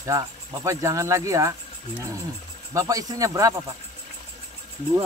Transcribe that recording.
Ya, Bapak jangan lagi ya. Ya. Bapak istrinya berapa, Pak? Dua.